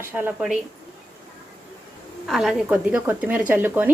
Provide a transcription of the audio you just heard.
మసాలా పొడి, అలాగే కొద్దిగా కొత్తిమీర చల్లుకొని.